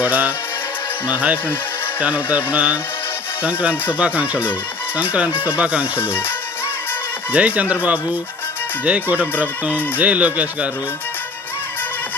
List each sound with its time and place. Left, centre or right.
0.0 s speech: right
6.0 s speech: left
7.3 s speech: right